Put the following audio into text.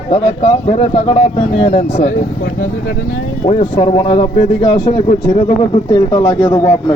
দাদা কান ধরে টাকাটা আপনি নিয়ে নেন স্যার। ওই সর্বনাশ, আপনি এদিকে আসেন, একটু ঝেড়ে দেবো, একটু তেলটা লাগিয়ে দেবো আপনাকে।